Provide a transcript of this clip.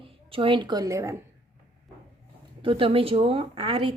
Joint કરી લેવાની. તો તમે જુઓ, આ રીતે.